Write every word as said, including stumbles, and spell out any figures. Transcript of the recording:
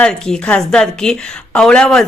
आमदारकी, खासदारकी, आवळ्यावर.